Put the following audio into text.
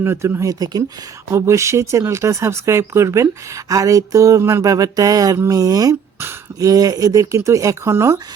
নতুন হয়ে থাকেন অবশ্যই চ্যানেলটা সাবস্ক্রাইব করবেন। আর এই তো আমার বাবাটাই আর মেয়ে, এদের কিন্তু এখনও